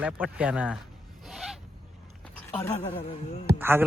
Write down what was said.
पट्ट्याना.